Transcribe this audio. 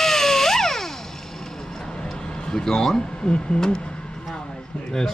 Is it gone? Mm-hmm.